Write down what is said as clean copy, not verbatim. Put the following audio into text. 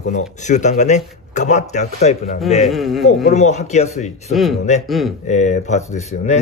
この終端がね、ガバって開くタイプなんで、もうこれも履きやすい一つのね、パーツですよね。